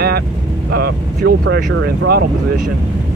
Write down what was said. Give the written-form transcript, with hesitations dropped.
That fuel pressure and throttle position.